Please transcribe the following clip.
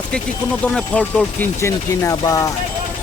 আজকে কি কোনো ধরনের ফল টল কিনছেন কিনা বা?